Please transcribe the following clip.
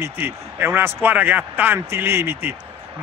È una squadra che ha tanti limiti.